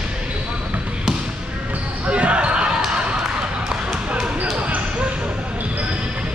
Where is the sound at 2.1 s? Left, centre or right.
Right; by 4.3 s centre.